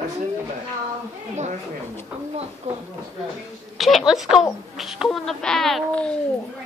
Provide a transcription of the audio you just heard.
Jay, let's go. Just go in the back. No.